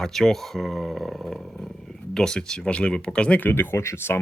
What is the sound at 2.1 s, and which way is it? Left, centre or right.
Speech, centre.